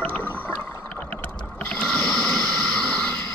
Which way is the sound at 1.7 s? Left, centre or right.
Centre.